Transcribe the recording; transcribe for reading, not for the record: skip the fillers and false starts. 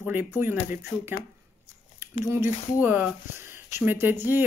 Pour les pots, il n'y en avait plus aucun. Donc du coup, je m'étais dit,